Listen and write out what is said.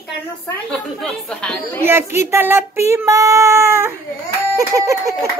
No sale, hombre. Y aquí está la Pima.